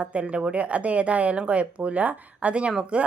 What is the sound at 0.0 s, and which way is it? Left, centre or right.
A woman's voice, right.